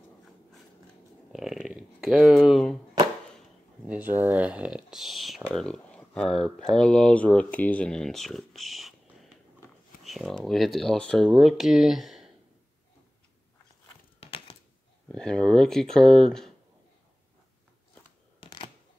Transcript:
There you go. These are our hits, our parallels, rookies, and inserts. So we hit the All-Star rookie. We hit a rookie card.